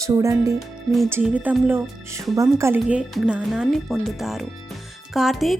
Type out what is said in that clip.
చూడండి, మీ జీవితంలో శుభం కలిగే జ్ఞానాన్ని పొందుతారు. కార్తీక.